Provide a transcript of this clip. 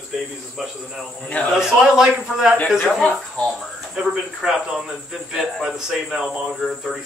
Babies as much as a Nile monitor does. So I like him for that, because they're a lot calmer. Never been crapped on and been bit by the same Nile monitor in 30